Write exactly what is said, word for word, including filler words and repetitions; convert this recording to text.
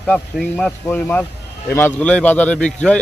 Cup, শিং মাছ, কই মাছ, এই মাছগুলোই বাজারে বিক্রি হয়।